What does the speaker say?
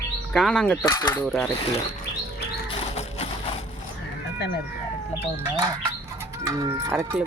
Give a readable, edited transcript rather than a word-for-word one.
காணாங்கத்தை போடு ஒரு அரை கிலோ. தானே இருக்கு, அரை கிலோ போதுமா? ம், அரை கிலோ.